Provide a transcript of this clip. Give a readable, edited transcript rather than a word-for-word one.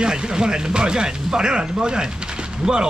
这个过来2包来，2包了啦，2包这，2包咯。